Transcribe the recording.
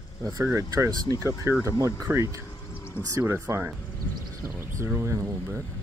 I figured I'd try to sneak up here to Mud Creek and see what I find. So let's zero in a little bit.